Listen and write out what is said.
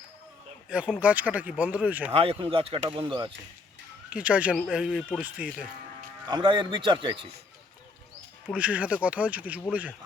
এখন গাছ কাটা কি বন্ধ রয়েছে? হ্যাঁ, এখন গাছ কাটা বন্ধ আছে। কি চাইছেন এই পরিস্থিতিতে? আমরা এর বিচার চাইছি। পুলিশের সাথে কথা হয়েছে, কিছু বলেছে?